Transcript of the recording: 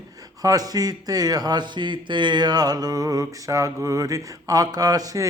হাসিতে হাসিতে আলোক সাগরে আকাশে।